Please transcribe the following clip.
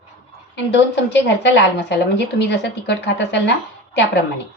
आणि 2 चमचे घरचा लाल मसाला, म्हणजे तुम्ही जसं तिखट खात असाल ना त्याप्रमाणे.